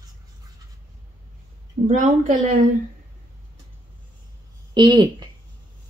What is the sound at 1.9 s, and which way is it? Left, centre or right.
Speech, right.